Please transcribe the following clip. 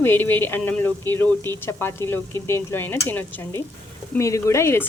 వేడి వేడి అన్నంలోకి, రోటీ, చపాతీలోకి దేంట్లో అయినా తినొచ్చండి. మీరు కూడా ఈ రెసిపీ.